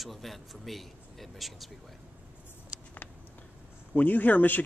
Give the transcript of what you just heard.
Event for me at Michigan Speedway. When you hear Michigan